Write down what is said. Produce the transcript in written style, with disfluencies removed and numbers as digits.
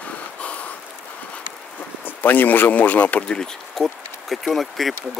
По ним уже можно определить. Кот, котенок перепуган.